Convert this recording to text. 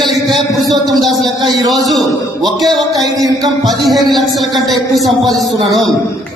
చేయగలిగితే పురుషోత్తం దాస్ లెక్క ఈ రోజు ఒకే ఒక్క ఐడి ఇన్కమ్ 15 లక్షల కంటే ఎక్కువ సంపాదిస్తున్నాను.